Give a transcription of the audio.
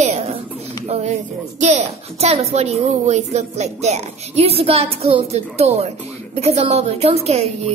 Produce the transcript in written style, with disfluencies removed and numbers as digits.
Yeah. Oh, yeah. Tell us why do you always look like that? You forgot to close the door because I'm about to jump scare you.